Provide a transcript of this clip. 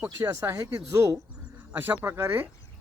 पक्षी असा आहे की जो अशा प्रकारे.